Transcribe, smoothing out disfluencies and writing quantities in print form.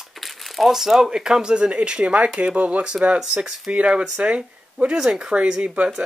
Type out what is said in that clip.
Also, it comes as an HDMI cable. It looks about 6 feet, I would say, which isn't crazy, but